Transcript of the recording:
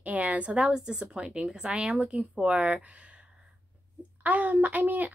And so that was disappointing because I am looking for, I mean,